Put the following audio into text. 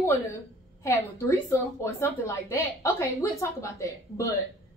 Want to have a threesome or something like that, okay, we'll talk about that. But